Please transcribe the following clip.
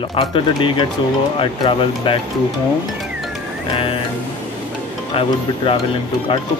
After the day gets over, I travel back to home and I would be traveling to Ghatkopar.